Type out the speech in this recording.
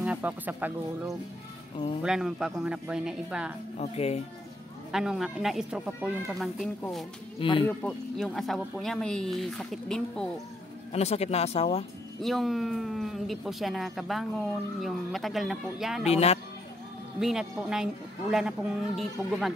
Nga po ako sa paghulog. Oh. Wala naman po akong hanap buhay na iba. Okay. Ano nga, na-stroke pa po yung pamangkin ko. Pareho po, yung asawa po niya may sakit din po. Ano sakit ng asawa? Yung hindi po siya nakakabangon, yung matagal na po yan. Binat? Binat po na wala na pong hindi po.